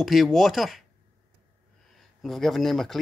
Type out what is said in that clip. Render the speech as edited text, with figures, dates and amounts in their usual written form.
Water. And we've given them a clean.